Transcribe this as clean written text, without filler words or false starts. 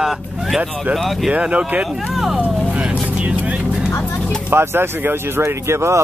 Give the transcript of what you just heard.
Yeah, no kidding. 5 seconds ago, she was ready to give up.